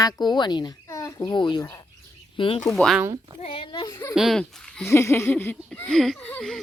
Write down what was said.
กูอันนี้นะ กูหูอยู่ หืมกูบ่เอา แพ้แล้ว อืม